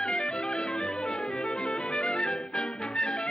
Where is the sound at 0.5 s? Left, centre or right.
Centre.